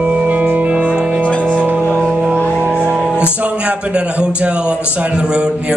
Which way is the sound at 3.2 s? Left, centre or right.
Right.